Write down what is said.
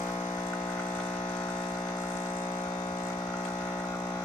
(no speech)